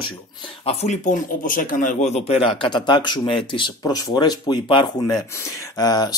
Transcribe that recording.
Αφού λοιπόν, όπως έκανα εγώ εδώ πέρα, κατατάξουμε τις προσφορές που υπάρχουν.